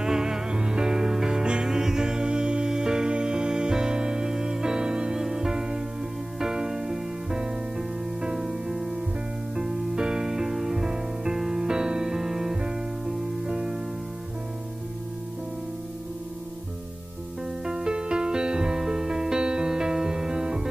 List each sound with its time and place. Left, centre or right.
0.0 s music: centre
17.6 s music: centre